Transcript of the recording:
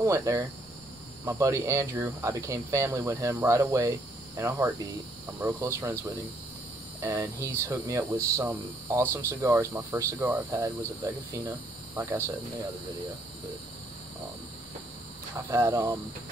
I went there, my buddy Andrew, I became family with him right away in a heartbeat. I'm real close friends with him. And he's hooked me up with some awesome cigars. My first cigar I've had was a VegaFina, like I said in the other video. But I've had